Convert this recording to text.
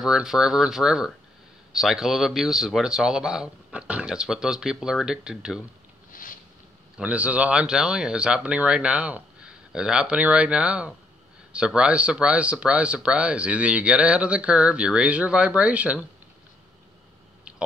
And forever and forever. Cycle of abuse is what it's all about. That's what those people are addicted to. And this is all I'm telling you. It's happening right now. It's happening right now. Surprise, surprise, surprise, surprise. Either you get ahead of the curve, you raise your vibration,